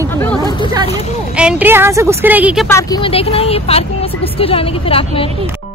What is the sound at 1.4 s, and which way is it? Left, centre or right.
A woman's voice, centre.